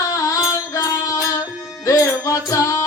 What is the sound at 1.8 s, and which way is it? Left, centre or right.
Music, left.